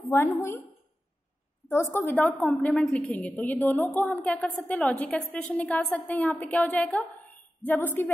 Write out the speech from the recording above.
1 हुई तो उसको विदाउट कॉम्प्लीमेंट लिखेंगे। तो ये दोनों को हम क्या कर सकते हैं, लॉजिक एक्सप्रेशन निकाल सकते हैं। यहाँ पे क्या हो जाएगा, जब उसकी